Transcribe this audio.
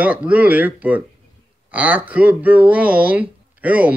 Not really, but I could be wrong. Hell,